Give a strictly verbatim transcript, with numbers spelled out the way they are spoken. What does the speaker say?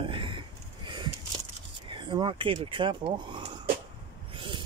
I might keep a couple.